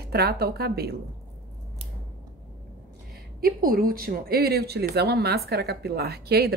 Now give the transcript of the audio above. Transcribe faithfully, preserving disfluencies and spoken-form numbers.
Trata o cabelo. E por último, eu irei utilizar uma máscara capilar que é